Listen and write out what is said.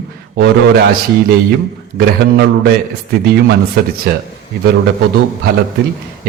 ഓരോ രാശിയിലെയും ഗ്രഹങ്ങളുടെ സ്ഥിതിയുമനുസരിച്ച് ഇവരുടെ പൊതുഫലത്തിൽ